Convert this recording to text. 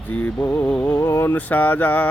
জীবন সাজা।